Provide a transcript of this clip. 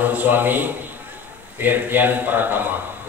Suami Firdian Pratama.